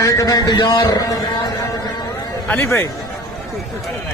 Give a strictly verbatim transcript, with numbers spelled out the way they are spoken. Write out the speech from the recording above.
एक मिनट यार। अली भाई।